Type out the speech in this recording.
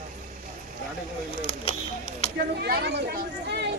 ಗಾಡಿಗಳು ಇಲ್ಲೇ.